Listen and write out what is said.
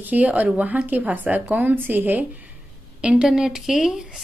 और वहाँ की भाषा कौन सी है, इंटरनेट की।